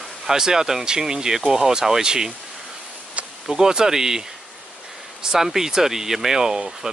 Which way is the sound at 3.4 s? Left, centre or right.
Centre.